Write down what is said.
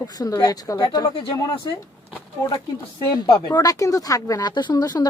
খুব সুন্দর রেড কালারটা। ক্যাটালগে যেমন আছে প্রোডাক্ট কিন্তু সেম পাবেন। প্রোডাক্ট কিন্তু থাকবে না, এত সুন্দর সুন্দর।